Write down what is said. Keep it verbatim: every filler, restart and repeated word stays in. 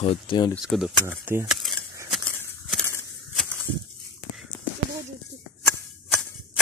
खोदते हैं और इसको दफनाते हैं।